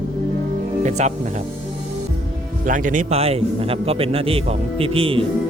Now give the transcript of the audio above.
เป็นซับนะครับ หลังจากนี้ไปนะครับก็เป็นหน้าที่ของพี่ๆ